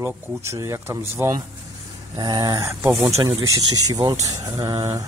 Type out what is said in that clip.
Bloku, czy jak tam zwą, po włączeniu 230 V.